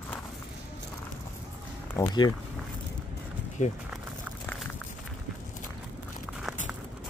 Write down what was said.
Oh, here. Here.